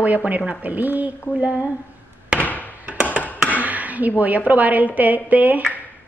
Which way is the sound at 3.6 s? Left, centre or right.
Right.